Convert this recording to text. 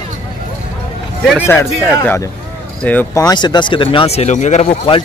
Side पे आ जाओ। 5 से 10 के दरमियान सेल होंगी। अगर वो क्वालिटी।